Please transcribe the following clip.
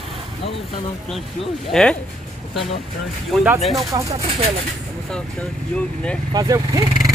Não, tá no trânsito hoje. É? Tá no trânsito hoje, né? Cuidado, senão o carro te atropela. Vamos estar no trânsito hoje, né? Fazer o quê?